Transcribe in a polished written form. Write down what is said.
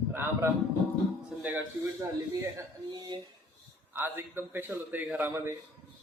राम राम. संध्याकाळची वेळ झालेली आहे आणि आज एकदम स्पेशल होतंय घरामध्ये.